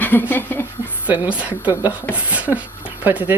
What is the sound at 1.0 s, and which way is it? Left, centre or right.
Speech, right.